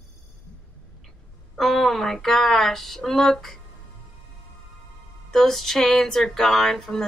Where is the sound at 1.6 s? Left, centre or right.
Centre.